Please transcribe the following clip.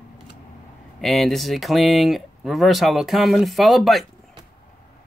And this is a Kling reverse holo common, followed by.